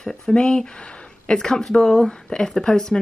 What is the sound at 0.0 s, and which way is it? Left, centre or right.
Speech, centre.